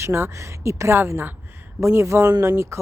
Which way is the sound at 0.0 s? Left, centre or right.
Right.